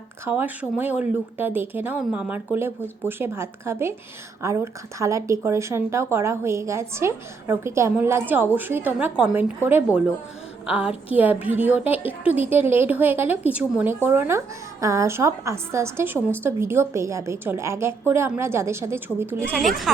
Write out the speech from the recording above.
খাওয়ার সময় ওর লুকটা দেখে নাও, ওর মামার কোলে বসে ভাত খাবে। আর ওর থালার ডেকোরেশনটাও করা হয়ে গেছে। আর ওকে কেমন লাগছে অবশ্যই তোমরা কমেন্ট করে বলো। আর কি ভিডিওটা একটু দিতে লেট হয়ে গেলেও কিছু মনে করো না, সব আস্তে আস্তে সমস্ত ভিডিও পেয়ে যাবে। চলো এক এক করে আমরা যাদের সাথে ছবি তুলেছি।